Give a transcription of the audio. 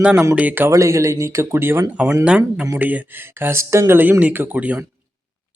தான் நம்முடைய கவலைகளை நீக்கக்கூடியவன், அவன்தான் நம்முடைய கஷ்டங்களையும் நீக்கக்கூடியவன்.